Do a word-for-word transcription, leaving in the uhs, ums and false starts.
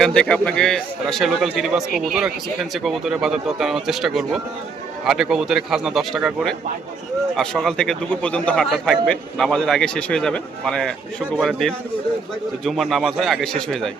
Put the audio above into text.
এখান থেকে আপনাকে রাজশাহী লোকাল গিরিবাজ কবুতর আর কিছু ফেন্সি কবুতরের বাজার দর জানানোর চেষ্টা করব। হাটে কবুতরের খাজনা দশ টাকা করে, আর সকাল থেকে দুপুর পর্যন্ত হাটটা থাকবে, নামাজের আগে শেষ হয়ে যাবে, মানে শুক্রবারের দিন জুম্মার নামাজ হয় আগে শেষ হয়ে যায়।